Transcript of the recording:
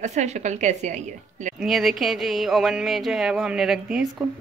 असल शक्ल कैसे आई है। ये देखें जी, ओवन में जो है वो हमने रख दिया इसको।